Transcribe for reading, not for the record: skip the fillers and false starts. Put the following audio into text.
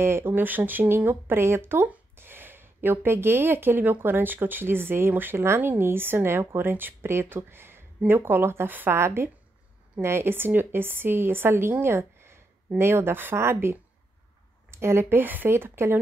O meu chantininho preto. Eu peguei aquele meu corante que eu utilizei, mostrei lá no início, né? O corante preto Neocolor da Fab, né? Essa linha Neo da Fab, ela é perfeita porque ela é